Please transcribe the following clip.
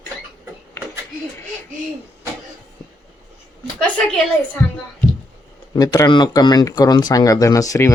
कसं केलंय सांगा. मित्रांनो, कमेंट करून सांगा धनश्री.